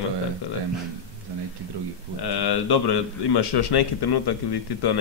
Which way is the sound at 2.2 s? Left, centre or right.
Left.